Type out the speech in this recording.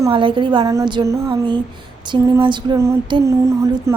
মালাইকারি বানানোর জন্য আমি চিংড়ি মাছগুলোর মধ্যে নুন হলুদ।